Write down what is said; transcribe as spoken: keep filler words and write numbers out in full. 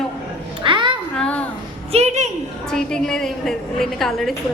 Cheating. Cheating లేదు, ఏం లేదు. లిన్నికి ఆల్రెడీ ఫుల్.